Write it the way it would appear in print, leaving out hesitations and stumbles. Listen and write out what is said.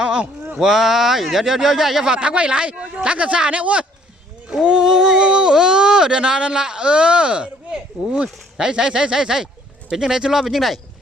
เอา ว้าย เดี๋ยว เดี๋ยว เดี๋ยว อย่าฝ่าตักไว้หลาย ตักกระซ่าเนี่ย โอ้ย โอ้ เออ เดี๋ยวนะ นั่นละ เออ อุ้ย ใส่ ใส่ ใส่ ใส่ ใส่ เป็นจังได๋ สุดหล่อ เป็นจังได๋